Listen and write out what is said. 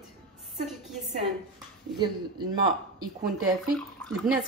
6 الكيسان ديال الماء يكون دافي. البنات.